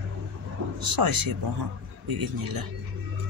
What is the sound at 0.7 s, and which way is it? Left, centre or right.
Speech, right.